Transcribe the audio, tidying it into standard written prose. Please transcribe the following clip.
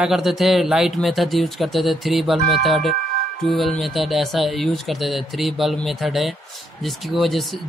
करते थे, light method use करते थे, 3 bulb method, 2 bulb method ऐसा यूज करते थे। 3 बल्ब मेथड है जिसकी वजह से।